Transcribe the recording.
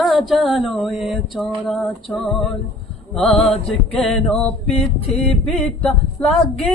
জানো এ চরাচর। আজ কেন পৃথিবীটা লাগে।